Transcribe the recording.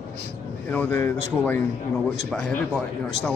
You know, the scoreline, you know, looks a bit heavy, but you know, it's still